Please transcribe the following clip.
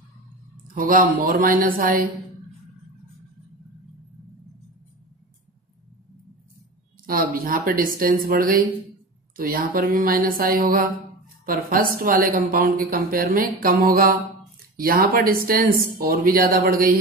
होगा मोर माइनस आई। अब यहाँ पे डिस्टेंस बढ़ गई तो यहाँ पर भी माइनस आई होगा, पर फर्स्ट वाले कंपाउंड के कंपेयर में कम होगा। यहाँ पर डिस्टेंस और भी ज्यादा बढ़ गई।